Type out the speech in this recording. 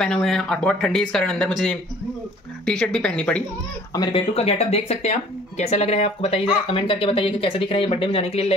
पहने हुए हैं और बहुत ठंडी, इस कारण अंदर मुझे टी शर्ट भी पहननी पड़ी। और मेरे बेटू का गेटअप देख सकते हैं आप, कैसा लग रहा है आपको बताइए जरा, कमेंट करके बताइए कि कैसा दिख रहा है ये बर्थडे में जाने के लिए।